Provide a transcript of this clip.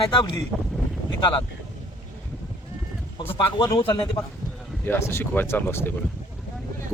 नाही दाबली निकालात, फक्त पाक वर उचलण्यात ते पाक. हे असं शिकवायचं चालू असते बघा.